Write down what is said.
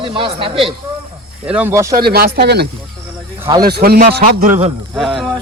মাছ থাকে এরকম বর্ষা হলে মাছ থাকে নাকি? খালে শোল মাছ সব ধরে ফেলবো।